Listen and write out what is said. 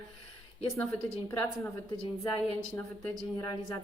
Jest nowy tydzień pracy, nowy tydzień zajęć, nowy tydzień realizacji.